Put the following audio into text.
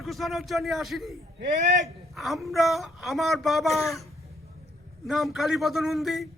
গুছানোর জন্য আসিনি। আমরা, আমার বাবা নাম কালীপদ নন্দী।